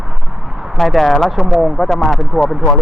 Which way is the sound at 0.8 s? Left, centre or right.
Centre.